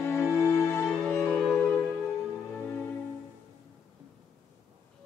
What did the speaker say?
(no speech)